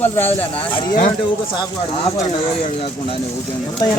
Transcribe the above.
అడిగారంటే ఊక సాకు కాకుండా.